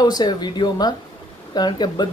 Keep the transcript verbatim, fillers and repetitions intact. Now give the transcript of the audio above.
આવશે વિડીયોમાં, કારણ કે.